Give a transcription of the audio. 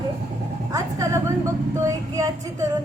आजकाल आपण बघतोय की आजची तरुण.